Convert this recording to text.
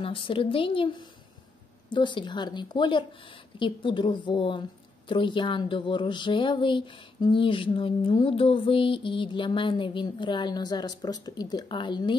Всередині досить гарний колір, такий пудрово-трояндово-рожевий, ніжно-нюдовий, і для мене він реально зараз просто ідеальний.